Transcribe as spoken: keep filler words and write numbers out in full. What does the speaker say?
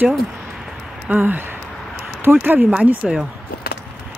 아, 돌탑이 많이 있어요.